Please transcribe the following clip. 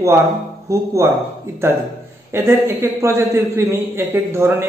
Worm, hook worm ইত্যাদি। এদের এক এক প্রজাতির কৃমি এক এক ধরনের।